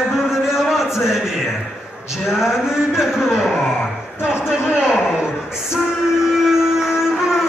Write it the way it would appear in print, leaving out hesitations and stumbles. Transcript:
Бурными овациями Жаныбек уулу Токтогул.